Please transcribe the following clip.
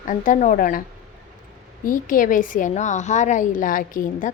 ಅಂತ ನೋಡೋಣ. ಈ ಕೆವೈಸಿಯನ್ನು ಆಹಾರ ಇಲಾಖೆಯಿಂದ.